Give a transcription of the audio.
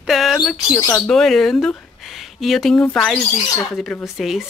Aqui, eu tô adorando. E eu tenho vários vídeos pra fazer pra vocês.